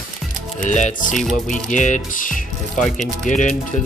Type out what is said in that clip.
Let's see what we get. If I can get into